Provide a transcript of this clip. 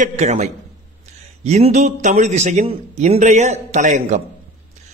திங்கட்கிழமை. இந்து தமிழ் திசையின் இன்றைய தலையங்கம்.